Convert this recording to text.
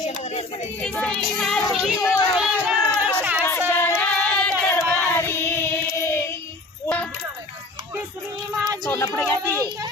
तिसरी माझी शासन दरबारी. तिसरी माझी. पुढे घ्या की.